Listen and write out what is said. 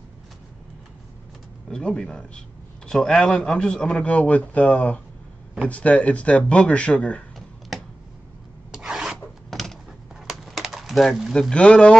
It's going to be nice. So, Alan, I'm going to go with it's that booger sugar. That the good